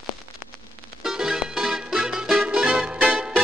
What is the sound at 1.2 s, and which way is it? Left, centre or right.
Music, centre.